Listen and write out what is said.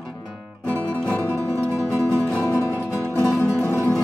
(no speech)